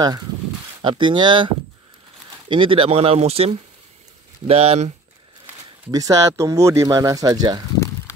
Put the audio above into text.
Nah, artinya ini tidak mengenal musim dan bisa tumbuh di mana saja.